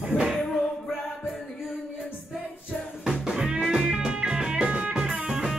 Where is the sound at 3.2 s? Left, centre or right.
Centre.